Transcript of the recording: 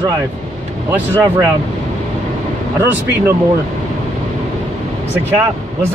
Drive. I like to drive around. I don't speed no more. It's a cop. Was